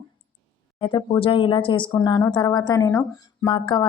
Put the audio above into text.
అయితే పూజ ఇలా చేసుకున్నాను. తర్వాత నేను మా అక్క.